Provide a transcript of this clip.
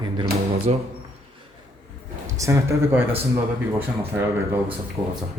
Endirim olunacaq. Sənədlər də qaydasında da birbaşa notarial qaydada alqı-satqı olacaq.